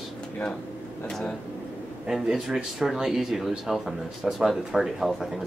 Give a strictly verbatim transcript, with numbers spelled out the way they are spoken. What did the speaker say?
Yeah, that's Uh, it. And it's extraordinarily easy to lose health on this. That's why the target health, I think, is